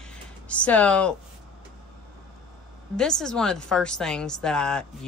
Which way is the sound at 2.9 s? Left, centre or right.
Centre.